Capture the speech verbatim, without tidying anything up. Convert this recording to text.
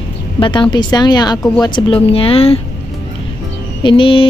Batang pisang yang aku buat sebelumnya ini.